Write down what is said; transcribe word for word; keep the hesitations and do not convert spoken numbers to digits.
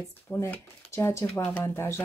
Spune ceea ce vă avantajează.